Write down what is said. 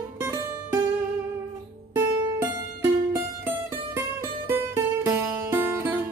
(no speech)